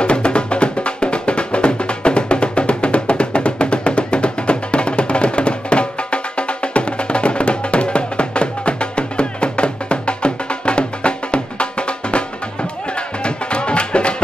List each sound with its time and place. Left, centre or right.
0.0 s music: left
13.2 s music: left